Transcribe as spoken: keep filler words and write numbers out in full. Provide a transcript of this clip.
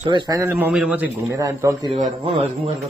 So guys, finally mummy र म चाहिँ घुमेर हामी तलतिर गएर। मम्मीहरू।